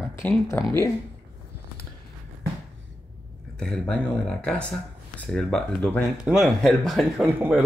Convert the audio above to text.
Aquí también. Este es el baño de la casa. Ese es el baño número.